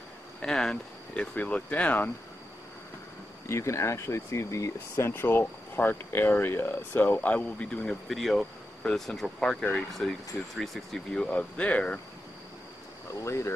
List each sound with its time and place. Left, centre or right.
0.4 s speech: centre
3.4 s speech: left; by 8.0 s centre
8.1 s speech: centre
13.1 s speech: left